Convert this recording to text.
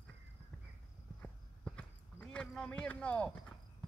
Mirno, mirno.